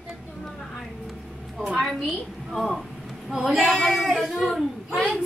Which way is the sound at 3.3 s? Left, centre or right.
Centre.